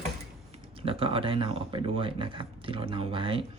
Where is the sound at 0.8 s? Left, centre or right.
Right.